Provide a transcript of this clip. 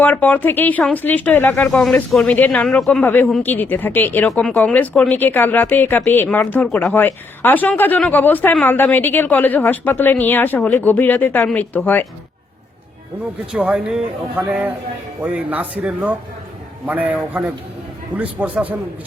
হওয়ার পর থেকেই সংশ্লিষ্ট এলাকার কংগ্রেস কর্মীদের নানারকম ভাবে হুমকি দিতে থাকে। এরকম কংগ্রেস কর্মীকে কাল রাতে একা পেয়ে মারধর করা হয়। আশঙ্কাজনক অবস্থায় মালদা মেডিকেল কলেজ ও হাসপাতালে নিয়ে আসা হলে গভীর রাতে তার মৃত্যু হয়। কোনো কিছু হয়নি ওখানে। ওই নাসিরের লোক, মানে ওখানে পুলিশ প্রশাসন।